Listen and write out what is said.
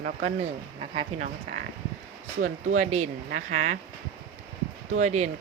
แล้วก็1นะคะพี่น้องจ๋า ส่วนตัวเด่นนะคะ ตัวเด่น